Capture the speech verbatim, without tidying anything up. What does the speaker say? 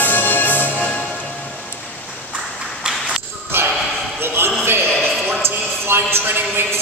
Pike will unveil the fourteenth Flying Training Wing.